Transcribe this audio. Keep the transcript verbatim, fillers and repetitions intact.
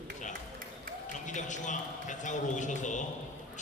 자, 경기장 중앙 단상으로 오셔서.